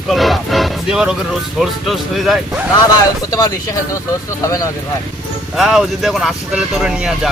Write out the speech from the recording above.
করলাম, যদি আবার ওকে রোজ সোর্স টোর্স হয়ে যায়। না ভাই, ওর প্রতি আমার বিশ্বাস আছে, সোর্স টোর্স হবে না ওকে ভাই। হ্যাঁ, ও যদি এখন আসছে তাহলে তোরা নিয়ে যা।